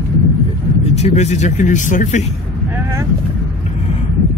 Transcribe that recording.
You too busy drinking your Slurpee? Uh-huh.